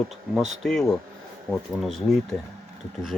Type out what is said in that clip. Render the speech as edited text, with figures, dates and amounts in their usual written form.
От мастило, от воно злите, тут уже.